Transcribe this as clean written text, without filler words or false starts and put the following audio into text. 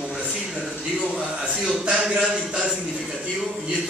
Brasil, digo, ha sido tan grande y tan significativo, y esto.